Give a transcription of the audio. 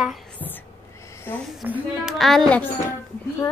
And lipstick.